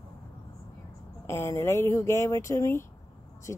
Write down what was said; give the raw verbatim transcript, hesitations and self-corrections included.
And the lady who gave her to me, she